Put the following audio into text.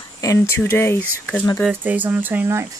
in 2 days because my birthday's on the 29th.